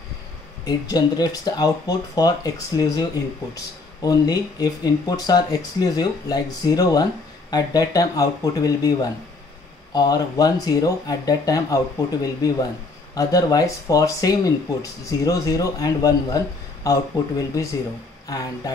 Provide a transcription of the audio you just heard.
It generates the output for exclusive inputs. Only if inputs are exclusive, like 0 1, at that time output will be 1, or 1 0, at that time output will be 1. Otherwise, for same inputs 0 0 and 1 1, output will be 0. And that